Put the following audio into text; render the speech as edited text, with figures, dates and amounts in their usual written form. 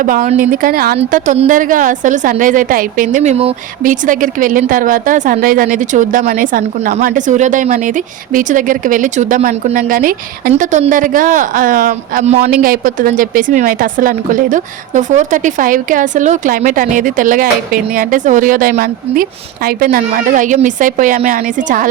బాగుండింది. కానీ అంత తొందరగా అసలు సన్ రైజ్ అయితే అయిపోయింది. మేము బీచ్ దగ్గరికి వెళ్ళిన తర్వాత సన్ రైజ్ అనేది చూద్దాం అనేసి అనుకున్నాము. అంటే సూర్యోదయం అనేది బీచ్ దగ్గరికి వెళ్ళి చూద్దాం అనుకున్నాం. కానీ అంత తొందరగా మార్నింగ్ అయిపోతుంది అని చెప్పేసి మేమైతే అసలు అనుకోలేదు. సో 4:35కి అసలు క్లైమేట్ అనేది తెల్లగా అయిపోయింది. అంటే సూర్యోదయం అనేది అయిపోయింది అనమాట. అయ్యో మిస్ అయిపోయామే అనేసి చాలా.